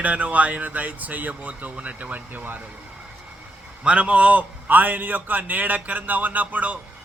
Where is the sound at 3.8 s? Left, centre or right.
Right.